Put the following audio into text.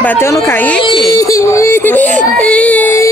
Bateu no Kaique?